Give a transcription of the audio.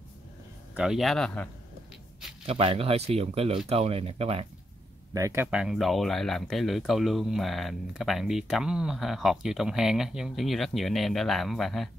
Cỡ giá đó hả? Các bạn có thể sử dụng cái lưỡi câu này nè các bạn, để các bạn độ lại làm cái lưỡi câu lươn mà các bạn đi cắm họt vô trong hang á, giống như rất nhiều anh em đã làm các bạn ha.